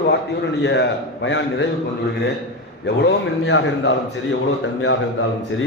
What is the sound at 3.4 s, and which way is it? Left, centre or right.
Speech, left.